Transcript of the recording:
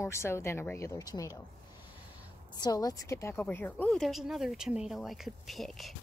More so than a regular tomato. So let's get back over here. Ooh, there's another tomato I could pick.